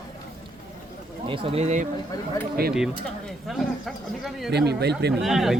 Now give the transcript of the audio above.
हे सगळे जे टीम. प्रेमी, बैल प्रेमी. बैल.